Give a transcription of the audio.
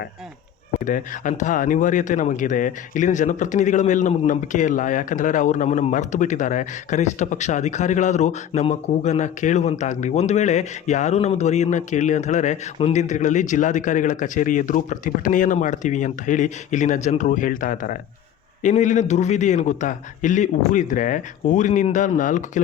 ಇದೆ. ಅಂತಹ ಅನಿವಾರ್ಯತೆ ನಮಗಿದೆ. ಇಲ್ಲಿನ ಜನಪ್ರತಿನಿಧಿಗಳ ಮೇಲೆ ನಮಗೆ ನಂಬಿಕೆ ಇಲ್ಲ. ಯಾಕಂತ ಹೇಳಿದ್ರೆ ಅವರು ನಮ್ಮನ್ನು ಮರೆತು ಬಿಟ್ಟಿದ್ದಾರೆ. ಕನಿಷ್ಠ ಪಕ್ಷ ಅಧಿಕಾರಿಗಳಾದರೂ ನಮ್ಮ ಕೂಗನ್ನು ಕೇಳುವಂತಾಗಲಿ. ಒಂದು ವೇಳೆ ಯಾರೂ ನಮ್ಮ ಧ್ವನಿಯನ್ನು ಕೇಳಲಿ ಅಂತ ಹೇಳಿದ್ರೆ ಮುಂದಿನ ದಿನಗಳಲ್ಲಿ ಜಿಲ್ಲಾಧಿಕಾರಿಗಳ ಕಚೇರಿ ಎದುರು ಪ್ರತಿಭಟನೆಯನ್ನು ಮಾಡ್ತೀವಿ ಅಂತ ಹೇಳಿ ಇಲ್ಲಿನ ಜನರು ಹೇಳ್ತಾ ಇದ್ದಾರೆ. ಇನ್ನು ಇಲ್ಲಿನ ದುರ್ವಿಧಿ ಏನು ಗೊತ್ತಾ? ಇಲ್ಲಿ ಊರಿದ್ರೆ ಊರಿನಿಂದ 4 ಕಿಲೋ.